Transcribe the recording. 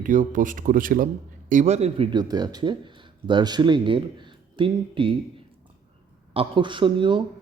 Video post করেছিলাম। এবারের ভিডিওতে আছে দার্জিলিংয়ের তিনটি আকর্ষণীয়।